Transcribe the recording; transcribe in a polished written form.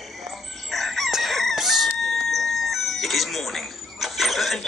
Tips. It is morning. Peppa and